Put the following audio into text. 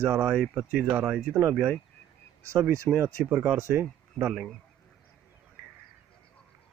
आए, 25,000 आए, जितना भी आए सब इसमें अच्छी प्रकार से डालेंगे।